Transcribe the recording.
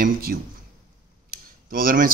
M cube. तो अगर मैं